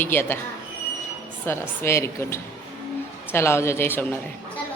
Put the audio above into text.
ગયા હતા. સરસ, વેરી ગુડ. ચાલો, આવજો, જય સ્વામિનારાયણ. ચાલો.